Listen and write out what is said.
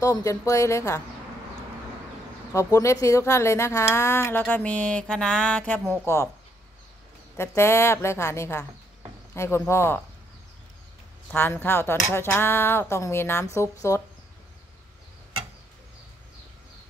ต้มจนเปื่อยเลยค่ะ ขอบคุณ FC ทุกท่านเลยนะคะ แล้วก็มีคะน้าแคบหมูกรอบ แซ่บๆเลยค่ะนี่ค่ะ ให้คุณพ่อ ทานข้าวตอนเช้าๆต้องมีน้ำซุปสด